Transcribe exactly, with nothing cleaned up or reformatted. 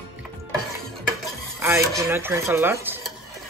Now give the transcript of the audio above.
I do not drink a lot.